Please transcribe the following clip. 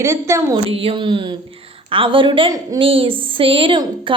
நிறுத்த முடியும். அவருடன் நீ சேரும்.